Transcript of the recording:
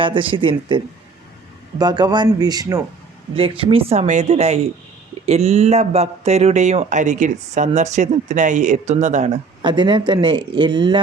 ഏകാദശി ദിനത്തിൽ ഭഗവാൻ വിഷ്ണു ലക്ഷ്മി സമേതനായി എല്ലാ ഭക്തരുടെയും അരികിൽ സന്ദർശനത്തിനായി എത്തുന്നതാണ്. അതിനാൽ തന്നെ എല്ലാ